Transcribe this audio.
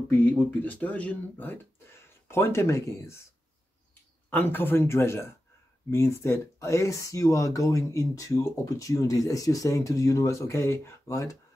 Would be the sturgeon, right? Point I'm making is, uncovering treasure means that as you are going into opportunities, as you're saying to the universe, okay, right,